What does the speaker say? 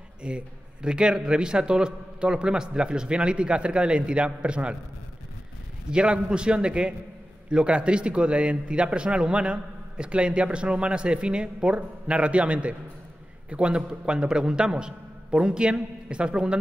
Ricoeur revisa todos los problemas de la filosofía analítica acerca de la identidad personal y llega a la conclusión de que lo característico de la identidad personal humana es que la identidad personal humana se define por narrativamente. Que cuando preguntamos por un quién, estamos preguntando